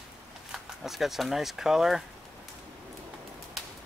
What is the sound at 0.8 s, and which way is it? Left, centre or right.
Speech, centre.